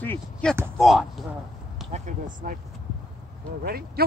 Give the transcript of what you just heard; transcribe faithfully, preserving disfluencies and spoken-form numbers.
Get the fuck! Uh, that could have been a sniper. Well, ready? Go!